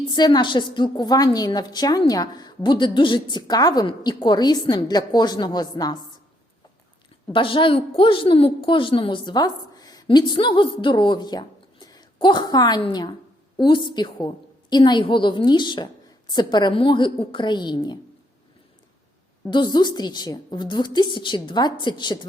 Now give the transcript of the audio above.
Це наше спілкування і навчання буде дуже цікавим і корисним для кожного з нас. Бажаю кожному, кожному з вас міцного здоров'я, кохання, успіху і найголовніше – це перемоги Україні. До зустрічі в 2024.